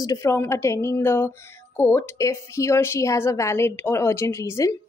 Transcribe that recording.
From attending the court if he or she has a valid or urgent reason.